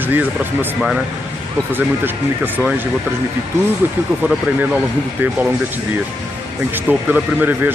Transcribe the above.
Dias, a próxima semana, vou fazer muitas comunicações e vou transmitir tudo aquilo que eu for aprendendo ao longo do tempo, ao longo destes dias, em que estou pela primeira vez.